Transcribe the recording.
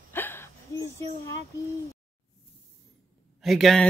He's so happy. Hey guys.